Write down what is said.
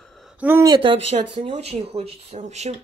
Ну, мне-то общаться не очень хочется. Вообще.